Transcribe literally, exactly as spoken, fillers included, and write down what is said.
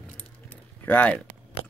Drive.